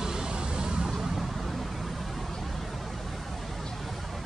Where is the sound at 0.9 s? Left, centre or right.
Centre.